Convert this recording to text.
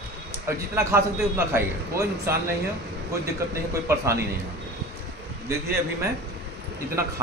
और जितना खा सकते हैं उतना खाइए, कोई नुकसान नहीं है, कोई दिक्कत नहीं है, कोई परेशानी नहीं है। देखिए अभी मैं इतना खा।